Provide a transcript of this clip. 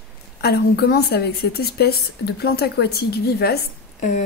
Alors on commence avec cette espèce de plante aquatique vivace.